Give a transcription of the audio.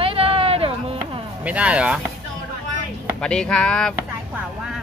ไม่ได้เดี๋ยวมือค่ะ ไม่ได้เหรอ สวัสดีครับ ซ้ายขวาว่าง